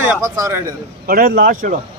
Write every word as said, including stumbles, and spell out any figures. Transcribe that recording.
ಎಪ್ಪತ್ತು ಸಾವಿರ ಹೇಳಿದ್ರು. ಕಡೆದು ಲಾಸ್ಟ್ ಹೇಳು.